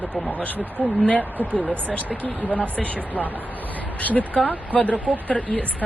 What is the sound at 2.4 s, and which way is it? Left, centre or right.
A man's voice, left.